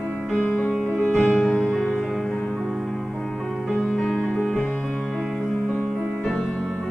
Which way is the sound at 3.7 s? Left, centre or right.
Centre.